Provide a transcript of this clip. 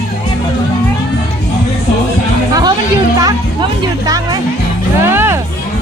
เอา เฮ้ย มันยืนตัก เฮ้ย มันยืนตักไว้ เออ